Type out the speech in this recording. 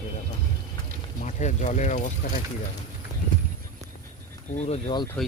দেখো মাঠে জলের অবস্থাটা কী দেখো, পুরো জল থই।